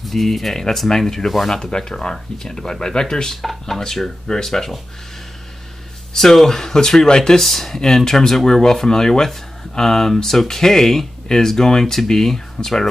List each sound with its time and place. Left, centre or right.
0.0 s speech: centre
3.4 s speech: centre
6.1 s speech: centre